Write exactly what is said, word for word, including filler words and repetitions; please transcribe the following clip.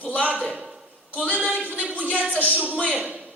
Влади, коли навіть вони бояться, щоб ми.